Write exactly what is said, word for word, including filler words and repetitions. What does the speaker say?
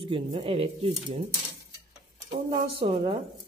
Düzgün mü? Evet, düzgün. Ondan sonra